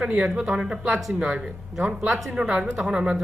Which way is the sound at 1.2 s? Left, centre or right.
Centre.